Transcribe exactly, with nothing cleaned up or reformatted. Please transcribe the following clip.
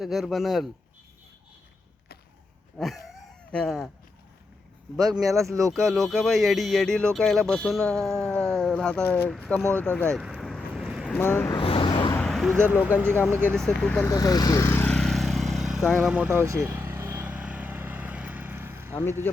घर बनल. बघ मेलास लोक लोक बघ, येडी येडी लोक याला बसून अं, राहता, कमवतात आहेत. मग तू जर लोकांची कामं केलीस तर तू पण तसा होशील, चांगला मोठा होशील. आम्ही तुझ्या.